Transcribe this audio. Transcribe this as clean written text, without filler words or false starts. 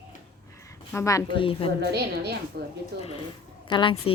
มาบ้านพี่เพิ่น เปิดเลยเด้นะเลี้ยงเปิด YouTube เลย กำลังสิ